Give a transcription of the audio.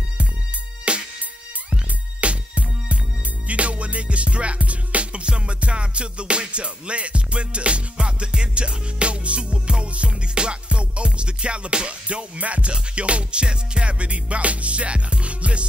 You know a nigga strapped from summertime to the winter. Lead splinters about to enter. Those who oppose from these Glock 4Os, the caliber don't matter. Your whole chest cavity about to shatter. Listen.